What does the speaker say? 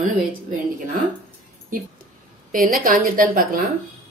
வேண்டிக்கலாம். இப்போ என்ன காஞ்சிருத்தான்னு பார்க்கலாம்.